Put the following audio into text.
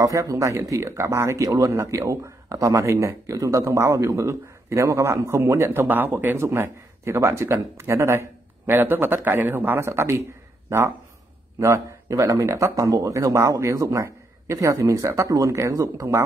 Cho phép chúng ta hiển thị cả ba cái kiểu luôn, là kiểu toàn màn hình này, kiểu trung tâm thông báo và biểu ngữ. Thì nếu mà các bạn không muốn nhận thông báo của cái ứng dụng này thì các bạn chỉ cần nhấn vào đây, ngay lập tức là tất cả những cái thông báo nó sẽ tắt đi. Đó. Rồi, như vậy là mình đã tắt toàn bộ cái thông báo của cái ứng dụng này. Tiếp theo thì mình sẽ tắt luôn cái ứng dụng thông báo.